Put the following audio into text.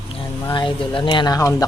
Yan mga idol, ano yan ha, Honda.